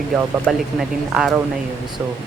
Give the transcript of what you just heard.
Babalik na din araw na yun. So,